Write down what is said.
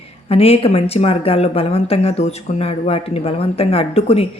అనేక మంచి మార్గాల్లో బలవంతంగా దోచుకున్నాడు. వాటిని బలవంతంగా అడ్డుకుని.